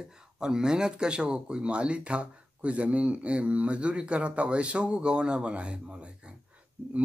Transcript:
और मेहनत कशों को, कोई माली था, कोई ज़मीन मजदूरी कर रहा था, वैसों को गवर्नर बनाए मौला कायनात।